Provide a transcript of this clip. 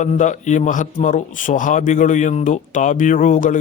ಬಂದ ಈ ಮಹಾತ್ಮರು ಸ್ವಹಾಬಿಗಳು ಎಂದು, ತಾಬಿಊಗಳು.